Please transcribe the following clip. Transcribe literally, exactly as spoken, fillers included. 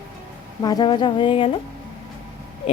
ভাজা ভাজা হয়ে গেল।